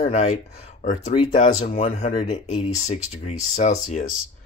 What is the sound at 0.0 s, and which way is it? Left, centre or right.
Speech, left.